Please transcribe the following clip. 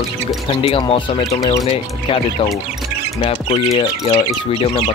ठंडी का मौसम है तो मैं उन्हें क्या देता हूँ, मैं आपको ये इस वीडियो में।